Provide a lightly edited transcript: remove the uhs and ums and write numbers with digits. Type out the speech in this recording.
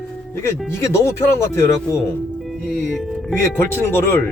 이게 너무 편한 것 같아요. 그래갖고 이 위에 걸치는 거를.